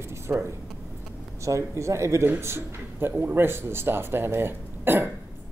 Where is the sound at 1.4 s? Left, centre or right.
Right.